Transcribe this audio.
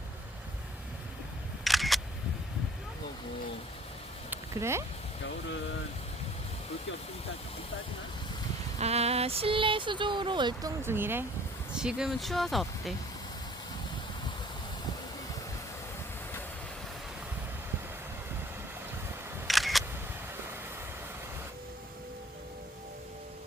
거고. 그래? 겨울은 볼 게 없으니까 조금 빠지나? 아, 실내 수조로 월동 중이래. 지금은 추워서 없대.